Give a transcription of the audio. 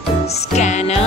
Scanner.